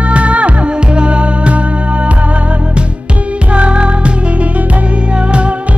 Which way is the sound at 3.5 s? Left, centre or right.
Right.